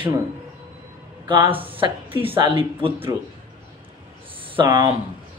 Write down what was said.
का शक्तिशाली पुत्र साम।